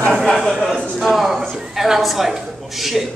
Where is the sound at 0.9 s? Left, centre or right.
Centre.